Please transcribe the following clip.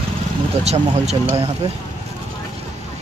बहुत अच्छा माहौल चल रहा है यहाँ पे।